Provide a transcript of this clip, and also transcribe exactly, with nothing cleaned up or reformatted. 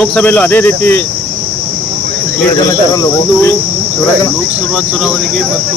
ಲೋಕಸಭೆಯಲ್ಲೂ ಅದೇ ರೀತಿ. ಲೋಕಸಭಾ ಚುನಾವಣೆಗೆ ಮತ್ತು.